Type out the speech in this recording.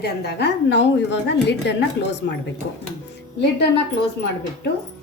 ಅಂದಾಗ ನಾವು ಇವಾಗ ಲಿಡ್ಡನ್ನು ಕ್ಲೋಸ್ ಮಾಡಬೇಕು. ಲಿಡ್ಡನ್ನು ಕ್ಲೋಸ್ ಮಾಡಿಬಿಟ್ಟು.